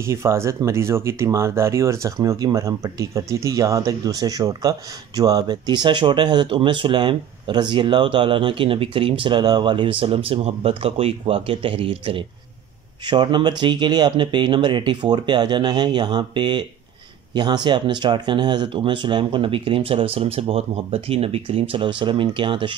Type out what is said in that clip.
हिफाजत, मरीज़ों की तीमारदारी और ज़ख्मियों की मरहम पट्टी करती थी। यहाँ तक दूसरे शॉर्ट का जवाब है। तीसरा शॉर्ट है हज़रत उम्म सुलैम रज़ी अल्लाह तआला अन्हा की नबी करीम सल्लल्लाहु अलैहि वसल्लम से मोहब्बत का कोई एक वाक़या तहरीर करें। शॉर्ट नंबर 3 के लिए आपने पेज नंबर 84 पे आ जाना है। यहाँ से आपने स्टार्ट करना है। हज़रत उम्म सुलैम को नबी करीम सल्लल्लाहु अलैहि वसल्लम से बहुत मोहब्बत थी। नबी करीम सल्लल्लाहु अलैहि वसल्लम इनके यहाँ।